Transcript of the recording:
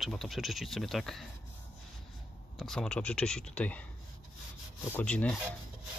Trzeba to przeczyścić sobie tak. Tak samo trzeba przeczyścić tutaj okładziny.